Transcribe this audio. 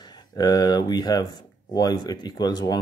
We have y of it equals 1.